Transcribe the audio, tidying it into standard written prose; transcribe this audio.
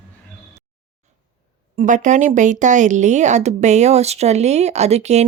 ಬಟಾಣಿ ಬೇಯ್ತಾ ಇರಲಿ. ಅದು ಬೇಯೋ ಅಷ್ಟರಲ್ಲಿ ಅದಕ್ಕೇನು.